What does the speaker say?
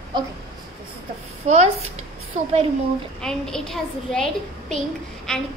Okay, so this is the first soap I removed, and it has red, pink and